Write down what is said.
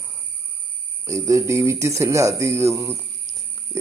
ഇത് DVT cell അധികൃതർ.